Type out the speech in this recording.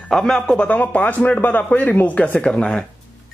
अब मैं आपको बताऊंगा 5 मिनट बाद आपको ये रिमूव कैसे करना है।